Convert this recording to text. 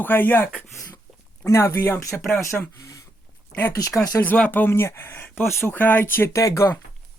Słuchaj, jak nawijam, przepraszam. Jakiś kaszel złapał mnie. Posłuchajcie tego.